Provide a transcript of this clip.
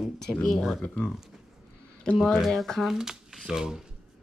To be The more it could come. The more they'll come. So.